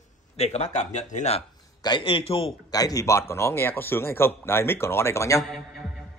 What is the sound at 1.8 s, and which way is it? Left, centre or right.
A man's voice, left.